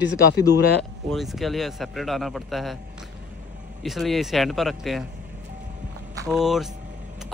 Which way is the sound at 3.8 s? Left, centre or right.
Centre.